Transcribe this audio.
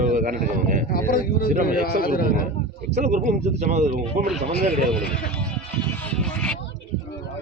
Contract. அப்புறம் Sriram XL குரூப்புங்க. XL குரூப்பும் மிச்சத்துக்கு சம்மந்தம், உப்பம்பட்டி சம்மந்தமே கிடையாது உங்களுக்கு.